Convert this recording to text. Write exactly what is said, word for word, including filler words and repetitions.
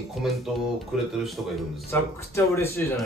コメントをくれてる人がいるんですよ。めちゃくちゃ嬉しいじゃない。